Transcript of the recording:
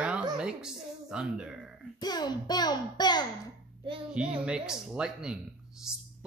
Brown makes thunder. Boom, boom, boom. Boom, He makes lightning.